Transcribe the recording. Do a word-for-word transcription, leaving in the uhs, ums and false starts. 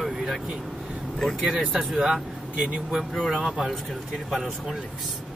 Vivir aquí, porque esta ciudad tiene un buen programa para los que no tienen, para los homeless.